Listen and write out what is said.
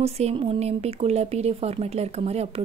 Same 1 MBக்குள்ளே PDF ஃபார்மேட்டில் இருக்க மாதிரி அப்லோட்.